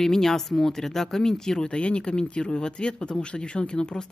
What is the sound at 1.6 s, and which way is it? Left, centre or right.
Speech, left.